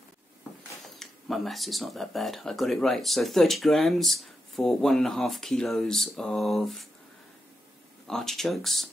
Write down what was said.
My maths is not that bad. I got it right. So 30 grams for 1.5 kilos of artichokes.